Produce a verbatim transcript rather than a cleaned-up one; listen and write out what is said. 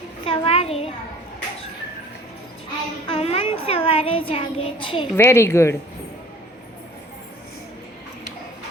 સવારે અમન સવારે જાગે છે. Very good.